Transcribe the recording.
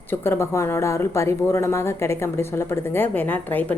சுக்கிர பகவானோட அருள் பரிபூரணமாக கிடைக்கும் அப்படி சொல்லப்படுதுங்க. வேணால் ட்ரை பண்ணி.